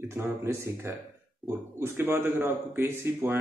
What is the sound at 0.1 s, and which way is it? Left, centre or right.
Speech, right.